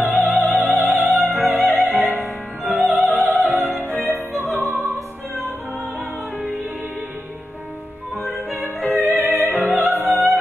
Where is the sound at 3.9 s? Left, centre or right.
Right.